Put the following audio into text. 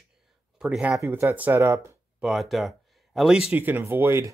Pretty happy with that setup, but at least you can avoid